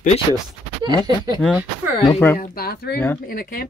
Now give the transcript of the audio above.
Spacious. Yeah. For a No problem. Bathroom in a camper.